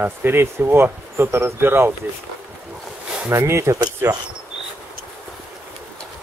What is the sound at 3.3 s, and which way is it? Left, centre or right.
Speech, right.